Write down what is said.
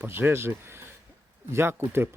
Пожежі, як утеплювати.